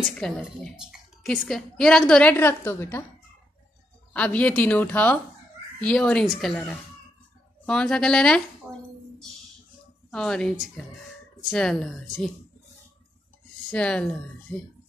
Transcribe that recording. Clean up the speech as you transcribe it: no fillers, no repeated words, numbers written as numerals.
Colour है किसका? ये रख दो, रेड रख दो बेटा। अब ये तीनों उठाओ। ये ऑरेंज कलर है। कौन सा कलर है? Orange colour. चलो जी, चलो जी।